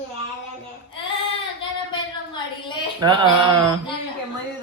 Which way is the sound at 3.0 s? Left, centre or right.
Centre.